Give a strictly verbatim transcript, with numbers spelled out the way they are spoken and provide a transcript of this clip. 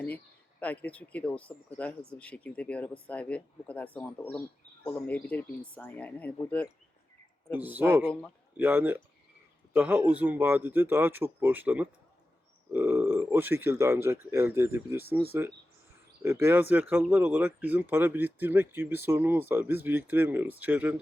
Hani belki de Türkiye'de olsa bu kadar hızlı bir şekilde bir araba sahibi bu kadar zamanda olam- olamayabilir bir insan yani. Hani burada araba Zor. Sahibi olmak. Yani daha uzun vadede daha çok borçlanıp e, o şekilde ancak elde edebilirsiniz ve e, beyaz yakalılar olarak bizim para biriktirmek gibi bir sorunumuz var. Biz biriktiremiyoruz. Çevremde.